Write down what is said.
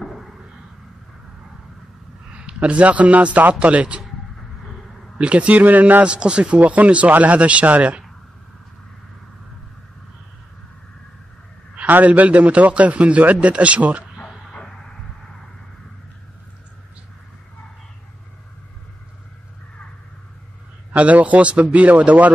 أرزاق الناس تعطلت، الكثير من الناس قصفوا وقنصوا على هذا الشارع. حال البلدة متوقف منذ عدة أشهر. هذا هو قوس ببيلة ودوار.